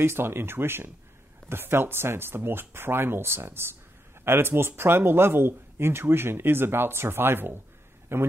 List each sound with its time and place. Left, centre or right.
0.0 s a man's voice: right